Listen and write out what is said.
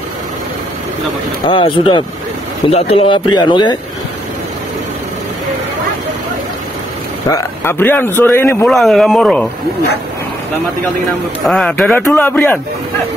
Ah, sudah. Minta tolong Abrian, oke? Nah, Abrian sore ini pulang ke Kamoro. Selamat tinggal di Nambur. Ah, dadah dulu Abrian.